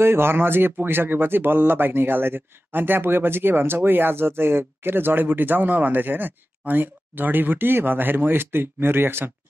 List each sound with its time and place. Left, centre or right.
0.0 s speech: right